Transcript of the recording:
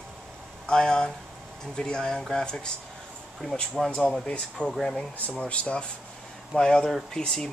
Ion, NVIDIA Ion graphics. Pretty much runs all my basic programming, some other stuff. My other PC,